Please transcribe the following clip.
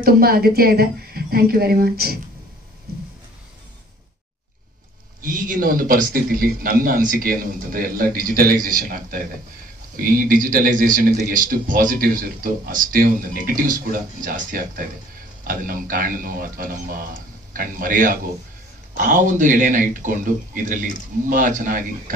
ತುಂಬ ಅಗತ್ಯ ಇದೆ. Thank you very much. ಈಗಿನ ಒಂದು ಪರಿಸ್ಥಿತಿಲಿ ನನ್ನ ಅನಿಸಿಕೆ ಏನು ಅಂತಂದ್ರೆ, ಎಲ್ಲ ಡಿಜಿಟಲೈಸೇಷನ್ ಆಗ್ತಾ ಇದೆ. ಈ ಡಿಜಿಟಲೈಸೇಷನ್ ಇಂದ ಎಷ್ಟು ಪಾಸಿಟಿವ್ಸ್ ಇರುತ್ತೋ ಅಷ್ಟೇ ಒಂದು ನೆಗೆಟಿವ್ಸ್ ಕೂಡ ಜಾಸ್ತಿ ಆಗ್ತಾ ಇದೆ. ಅದು ನಮ್ಮ ಕಣ್ಣು ಅಥವಾ ನಮ್ಮ ಕಣ್ ಮರೆಯಾಗೋ ಆ ಒಂದು ಎಳೆನ ಇಟ್ಕೊಂಡು ಇದರಲ್ಲಿ ತುಂಬಾ ಚೆನ್ನಾಗಿ.